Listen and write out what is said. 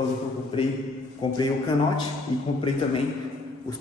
Eu comprei o canote e comprei também os